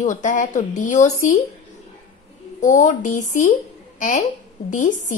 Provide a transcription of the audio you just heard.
होता है, तो DOC, ODC and DCO।